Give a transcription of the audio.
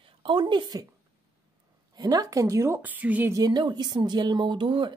En effet، هنا كنديرو ال sujet ديالنا والاسم ديال الموضوع.